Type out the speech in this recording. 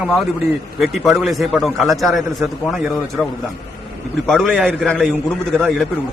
இப்படி வெட்டி படுகொலை செய்யப்பட்டவங்க கள்ளச்சாராயத்தில் செத்து போனா 20 லட்ச ரூபா கொடுக்குறாங்க. இப்படி படுகொலை ஆயிருக்கிறாங்களே, இவங்க குடும்பத்துக்கு ஏதாவது இழப்பீடு.